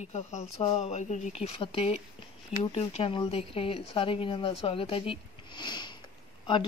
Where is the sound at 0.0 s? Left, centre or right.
Left.